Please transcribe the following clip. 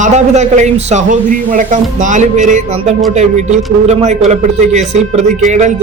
മാതാപിതാക്കളെയും സഹോദരിയുമടക്കം 4 പേരെ നന്തൻകോട്ടെ വീട്ടിൽ ക്രൂരമായി കൊലപ്പെടുത്തിയ കേസിൽ പ്രതി കേഡൽ